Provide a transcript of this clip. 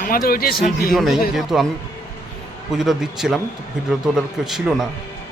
সেই ভিডিও নেই, যেহেতু আমি পুজোটা দিচ্ছিলাম, তো ভিডিও তোলার কেউ ছিল না।